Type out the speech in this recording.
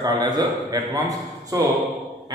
Called as earthworms. So